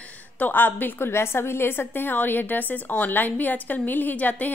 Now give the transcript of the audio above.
तो आप बिल्कुल वैसा भी ले सकते हैं। और ये ड्रेसेस ऑनलाइन भी आजकल मिल ही जाते हैं।